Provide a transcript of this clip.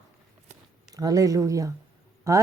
அல்லேலூயா.